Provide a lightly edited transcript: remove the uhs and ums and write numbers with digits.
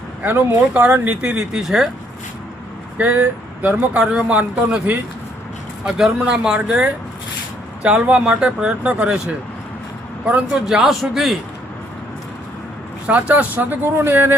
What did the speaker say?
એનું મૂળ કારણ નીતિ રીતિ છે કે ધર્મ કાર્ય માનતો નથી, અધર્મના માર્ગે ચાલવા માટે પ્રયત્ન કરે છે, પરંતુ જ્યાં સુધી સાચા સદગુરુની એને